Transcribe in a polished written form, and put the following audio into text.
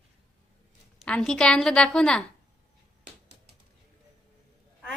आणखी काय आणलं दाखव ना.